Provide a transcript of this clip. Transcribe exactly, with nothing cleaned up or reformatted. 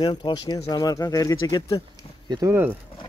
Ham Toshkent, Samarqand qayergacha ketdi? Ketaveradi.